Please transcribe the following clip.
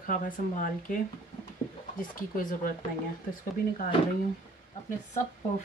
रखा हुआ है संभाल के, जिसकी कोई ज़रूरत नहीं है, तो इसको भी निकाल रही हूँ। अपने सब।